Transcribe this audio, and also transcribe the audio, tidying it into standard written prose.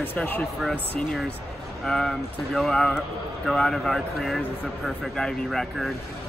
Especially for us seniors, to go out of our careers with a perfect Ivy record.